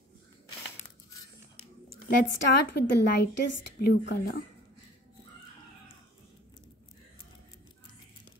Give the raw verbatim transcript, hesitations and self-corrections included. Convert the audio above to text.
Let's start with the lightest blue color.